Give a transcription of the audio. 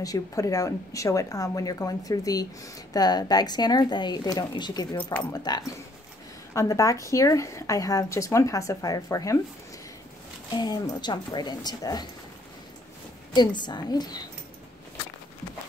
As you put it out and show it when you're going through the bag scanner, they don't usually give you a problem with that. On the back here, I have just one pacifier for him, and we'll jump right into the inside.